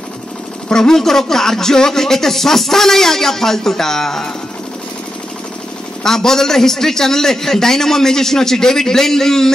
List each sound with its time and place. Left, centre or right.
0.7 s speech: centre
6.0 s speech: centre